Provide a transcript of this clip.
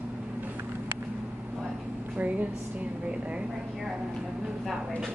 What? Where are you going to stand? Right there? Right here, and I'm going to move that way.